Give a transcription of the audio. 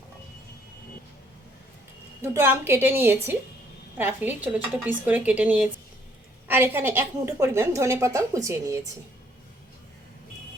দুটো আম কেটে নিয়েছি, রাফলি ছোটো ছোটো পিস করে কেটে নিয়েছি। আর এখানে এক মুঠো পরিমাণ ধনে পাতাও কুচিয়ে নিয়েছি।